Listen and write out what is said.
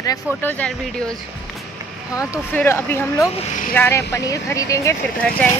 Photos और videos. हाँ तो फिर अभी हम लोग जा रहे हैं, पनीर खरीदेंगे, फिर घर जाएंगे।